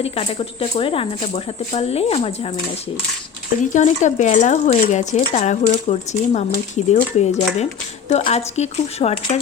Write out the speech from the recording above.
কাটাকুটিটা করে রান্নাটা বসাতে পারলেই আমার ঝামেলা শেষ। এদিকে অনেকটা বেলাও হয়ে গেছে, তাড়াহুড়ো করছি, মাম্মার খিদেও পেয়ে যাবে। তো আজকে খুব শর্টকাট।